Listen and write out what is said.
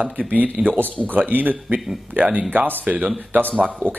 Landgebiet in der Ostukraine mit einigen Gasfeldern, das mag okay.